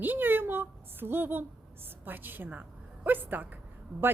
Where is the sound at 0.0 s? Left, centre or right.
Right.